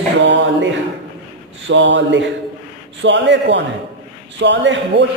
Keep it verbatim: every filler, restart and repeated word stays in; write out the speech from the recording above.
सालिह, सालिह, सालिह कौन है? सालिह वो।